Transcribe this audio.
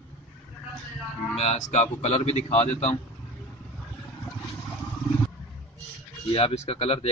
मैं इसका आपको कलर भी दिखा देता हूँ। ये आप इसका कलर देख।